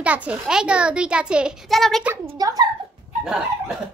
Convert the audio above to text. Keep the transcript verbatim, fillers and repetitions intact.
আছে, এই তো দুইটা আছে। চলো আমরা একটু। না।